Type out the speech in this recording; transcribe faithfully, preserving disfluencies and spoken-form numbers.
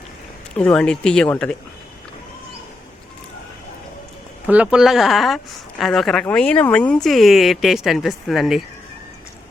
ఇదిగోండి, తీయగా ఉంటుంది, పుల్ల పుల్లగా అది ఒక రకమైన మంచి టేస్ట్ అనిపిస్తుందండి.